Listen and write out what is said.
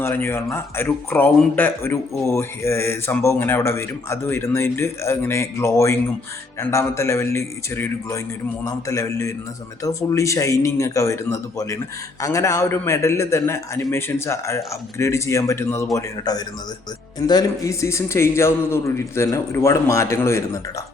പറഞ്ഞു പറഞ്ഞാൽ ഒരു ക്രൗണിന്റെ ഒരു സംഭവം ഇങ്ങനെ അവിടെ വരും. അത് വരുന്നതിൽ ഇങ്ങനെ ഗ്ലോയിങ്ങും രണ്ടാമത്തെ ലെവലിൽ ചെറിയൊരു ഗ്ലോയിങ് വരും. മൂന്നാമത്തെ ലെവലിൽ വരുന്ന സമയത്ത് അത് ഫുള്ളി ഷൈനിങ് ഒക്കെ വരുന്നത് പോലെയാണ്. അങ്ങനെ ആ ഒരു മെഡലിൽ തന്നെ അനിമേഷൻസ് അപ്ഗ്രേഡ് ചെയ്യാൻ പറ്റുന്നത് പോലെയാണ് കേട്ടോ വരുന്നത്. എന്തായാലും ഈ സീസൺ ചേഞ്ച് ആവുന്നതോടുകൂടിയിട്ട് തന്നെ ഒരുപാട് മാറ്റങ്ങൾ വരുന്നുണ്ട് കേട്ടോ.